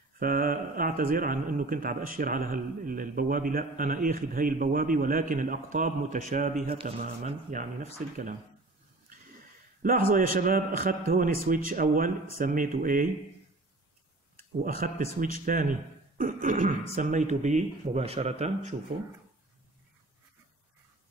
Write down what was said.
فأعتذر عن أنه كنت عم بأشر على البوابة، لا أنا آخذ هاي البوابة ولكن الأقطاب متشابهة تماما، يعني نفس الكلام. لاحظوا يا شباب، أخذت هون switch أول سميته A، وأخذت switch ثاني سميته B مباشرة. شوفوا.